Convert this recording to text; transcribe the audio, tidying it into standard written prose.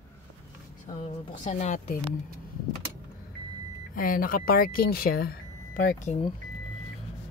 So, buksan natin. Ayan, naka-parking siya. Parking.